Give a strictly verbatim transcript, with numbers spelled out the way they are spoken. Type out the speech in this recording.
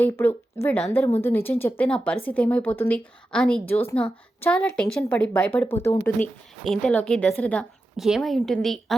ఇప్పుడు వీళ్ళందరి ముందు నిజం చెప్తే నా పరిస్థితి ఏమైపోతుంది అని జ్యోత్స్న చాలా టెన్షన్ పడి భయపడిపోతూ ఉంటుంది. ఇంతలోకి దశరథ ఏమై ఉంటుంది?